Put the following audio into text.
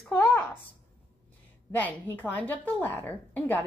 Class. Then he climbed up the ladder and got